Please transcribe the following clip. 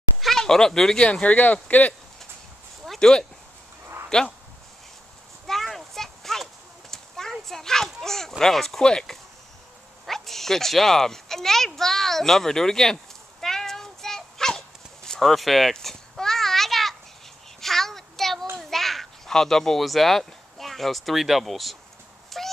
Hey. Hold up, do it again. Here we go. Get it. What? Do it. Go. Down, set, hey. Down, set, hey. Well, that was quick. What? Good job. Another ball. Another. Do it again. Down, set, hey. Perfect. Wow, I got, how double is that? How double was that? Yeah. That was 3 doubles.